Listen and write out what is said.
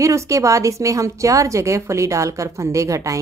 फिर उसके बाद इसमें हम 4 जगह फली डालकर फंदे घटाएंगे।